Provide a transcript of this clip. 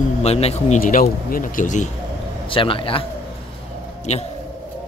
Mấy hôm nay không nhìn thấy đâu, không biết là kiểu gì. Xem lại đã nhá.